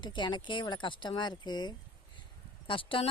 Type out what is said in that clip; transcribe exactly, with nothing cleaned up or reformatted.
எனக்கே இவ்வளோ கஷ்டமாக இருக்குது. கஷ்டம்னா.